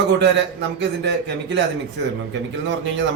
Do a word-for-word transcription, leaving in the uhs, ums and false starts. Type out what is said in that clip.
കൂട്ടുകാരെ, നമുക്ക് ഇതിന്റെ കെമിക്കൽ ആദ്യം മിക്സ് ചെയ്തിടണം. കെമിക്കൽ എന്ന് പറഞ്ഞു കഴിഞ്ഞാൽ.